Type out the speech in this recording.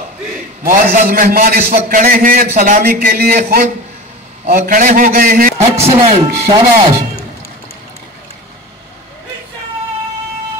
मुअज़्ज़ज़ मेहमान इस वक्त खड़े हैं, सलामी के लिए खुद खड़े हो गए हैं। एक्सीलेंट, शाबाश।